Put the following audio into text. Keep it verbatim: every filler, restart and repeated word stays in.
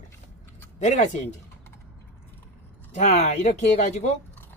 내려가세요, 이제. 자, 이렇게 해가지고.